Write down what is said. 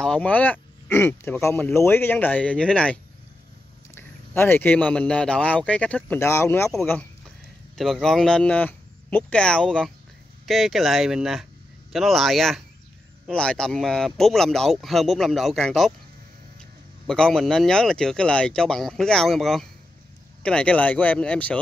Ao mới á thì bà con mình lưu ý cái vấn đề như thế này. Đó thì khi mà mình đào ao, cái cách thức mình đào ao nuôi ốc đó bà con, thì bà con nên múc cái ao bà con, cái lề mình cho nó lài ra, nó lài tầm 45 độ, hơn 45 độ càng tốt. Bà con mình nên nhớ là chừa cái lề cho bằng mặt nước ao nha bà con. Cái này cái lề của em sửa.